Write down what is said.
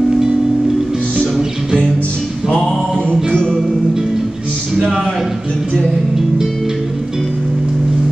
So bent on good, start the day.